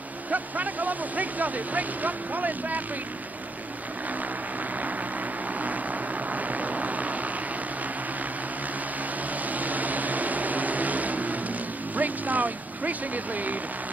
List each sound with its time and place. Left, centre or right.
0.3 s speech: right
6.3 s vehicle: right
9.5 s a sound: right
11.9 s speech: right